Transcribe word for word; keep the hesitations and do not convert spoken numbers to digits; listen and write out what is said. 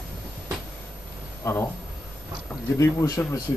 Ano? Kdy můžeme si